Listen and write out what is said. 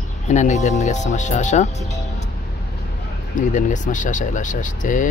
هنا نقدر نقسم الشاشة، نقدر نقسم الشاشة إلى شاشتين.